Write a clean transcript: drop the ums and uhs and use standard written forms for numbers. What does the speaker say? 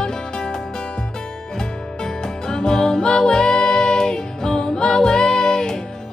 I'm on my way, on my way.